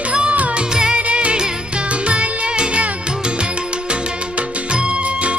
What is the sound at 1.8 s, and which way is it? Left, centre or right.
Music, right.